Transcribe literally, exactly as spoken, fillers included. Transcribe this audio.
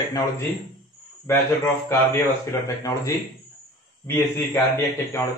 Technology, Bachelor of Cardiovascular Technology, B S C Cardiac Technology.